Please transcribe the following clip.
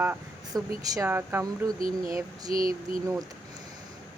Subiksha, Kamrudeen, FJ Vinod.